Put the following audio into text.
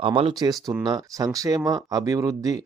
అమలు చేస్తున్న సంక్షేమ అభివృద్ధి.